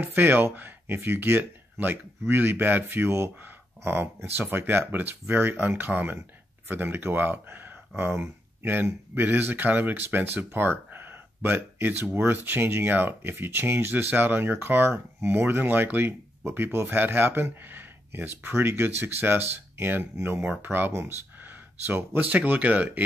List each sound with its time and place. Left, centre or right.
0.0 s speech: right